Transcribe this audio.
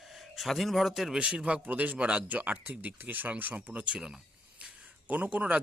স্বাধীন ভারতের বেশিরভাগ প্রদেশ বা রাজ্য আর্থিক দিক থেকে স্বয়ংসম্পূর্ণ ছিল না। কোনো কোনো রাজ্য।